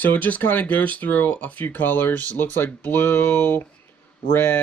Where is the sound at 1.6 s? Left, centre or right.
Left.